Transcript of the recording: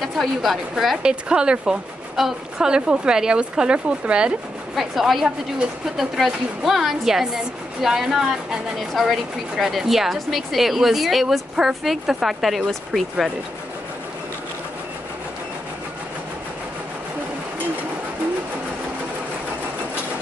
That's how you got it, correct? It's colorful. Oh, colorful thread. Yeah, it was colorful thread. Right, so all you have to do is put the thread you want, yes, and then tie a knot, and then it's already pre-threaded. Yeah. So it just makes it easier. It was perfect, the fact that it was pre-threaded.